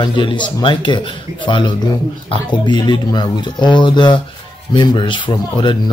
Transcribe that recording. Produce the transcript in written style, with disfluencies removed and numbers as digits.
Evangelist Michael Falodun Akobi Eledumare, with other members from other.